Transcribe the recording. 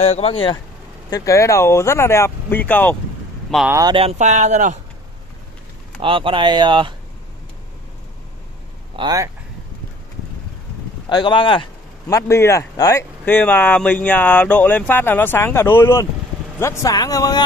Đây các bác nhìn này, thiết kế đầu rất là đẹp, bi cầu, mở đèn pha ra nào. Con này đấy. Đây các bác này, mắt bi này, đấy, khi mà mình độ lên phát là nó sáng cả đôi luôn, rất sáng các bác nhá.